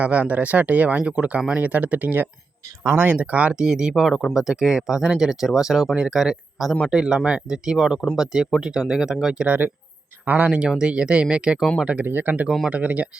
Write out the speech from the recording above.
அந்த ரெசார்ட்டையே வாங்கி கொடுக்காம நீங்கள் தடுத்துட்டீங்க. ஆனால் இந்த கார்த்தி தீபாவோட குடும்பத்துக்கு 15 லட்ச ரூபா செலவு பண்ணியிருக்காரு. அது மட்டும் இல்லாமல் இந்த தீபாவோட குடும்பத்தையே கூட்டிகிட்டு வந்து இங்கே தங்க வைக்கிறாரு. ஆனால் நீங்கள் வந்து எதையுமே கேட்கவும் மாட்டேங்கிறீங்க, கண்டுக்கவும் மாட்டேங்கிறீங்க.